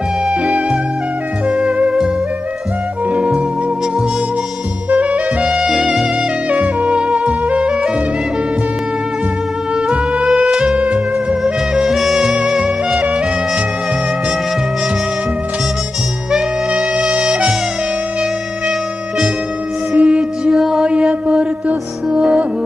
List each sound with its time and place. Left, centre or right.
0.3 s music: centre
3.1 s music: centre
4.8 s music: right
6.5 s saxophone: right
9.8 s music: centre
16.3 s music: centre
16.9 s music: centre
20.0 s music: centre